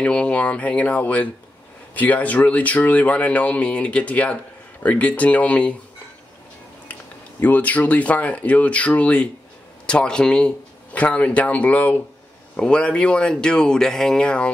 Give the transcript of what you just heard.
Anyone who I'm hanging out with. If you guys really truly want to know me and get together or get to know me, you will truly talk to me, comment down below, or whatever you want to do to hang out.